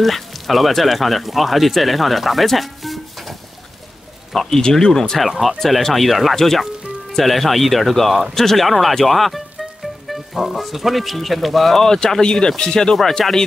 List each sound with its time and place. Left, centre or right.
0.0 s speech: centre
4.3 s speech: centre
5.2 s speech: centre
6.3 s speech: centre
11.8 s speech: centre
13.2 s speech: centre